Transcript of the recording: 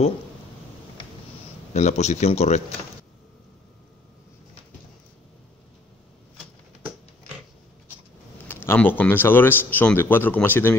En la posición correcta. Ambos condensadores son de 4,7